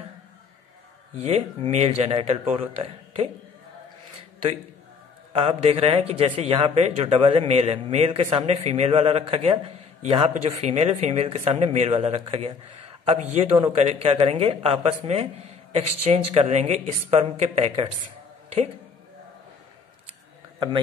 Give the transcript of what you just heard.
ये mail genital पोर होता है, ठीक। तो आप देख रहे हैं कि जैसे यहाँ पे जो डबल है मेल है, मेल के सामने फीमेल वाला रखा गया, यहाँ पे जो फीमेल है फीमेल के सामने मेल वाला रखा गया। अब ये दोनों क्या करेंगे, आपस में एक्सचेंज कर लेंगे स्पर्म के पैकेट्स, ठीक। अब मैं